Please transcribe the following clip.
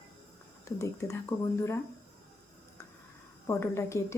তো দেখতে থাকো বন্ধুরা, পটলটা কেটে।